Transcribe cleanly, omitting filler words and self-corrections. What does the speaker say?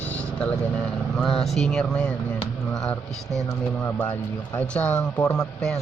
Talaga na ano, mga singer na yan, mga artist na yan ang may mga value. Kahit saang format pa yan.